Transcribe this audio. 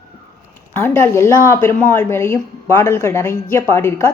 ஆண்டாள் எல்லா பெருமாள் மேலேயும் பாடல்கள் நிறைய பாடியிருக்கா.